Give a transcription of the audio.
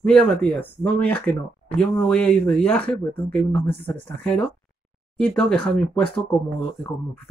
Mira, Matías, no me digas que no. Yo me voy a ir de viaje porque tengo que ir unos meses al extranjero y tengo que dejar mi puesto como